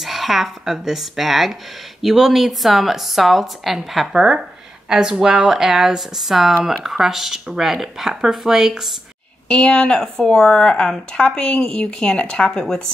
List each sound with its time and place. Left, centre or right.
0.0 s a woman's voice: centre
9.5 s speech: centre
12.5 s speech: centre